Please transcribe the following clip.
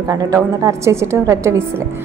കേട്ടോ. എന്നിട്ട് അരച്ച് വെച്ചിട്ട് ഒരൊറ്റ വിസിൽ.